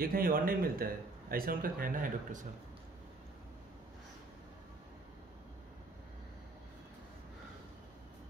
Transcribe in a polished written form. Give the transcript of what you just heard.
ये कहीं और नहीं मिलता है, ऐसा उनका कहना है डॉक्टर साहब।